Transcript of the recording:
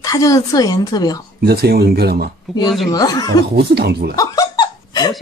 他就是侧颜特别好。你知道侧颜为什么漂亮吗？为什么？把胡子挡住了。